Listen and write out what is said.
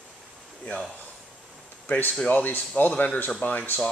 You know, basically all the vendors are buying software.